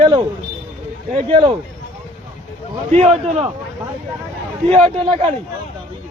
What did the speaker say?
গেল, এ গেল, কি হইতো না, কি হইতো না গাড়ি।